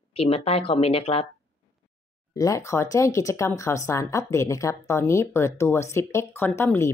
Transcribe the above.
พิมพ์มาใต้คอมเมนต์นะครับ และขอแจ้งกิจกรรมข่าวสารอัปเดตนะครับ ตอนนี้เปิดตัว 10x Quantum Leap.